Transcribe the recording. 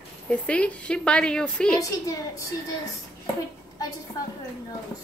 You see? She biting your feet. No, she didn't. I just felt her nose.